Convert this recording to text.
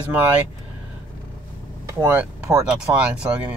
My port, that's fine. So give me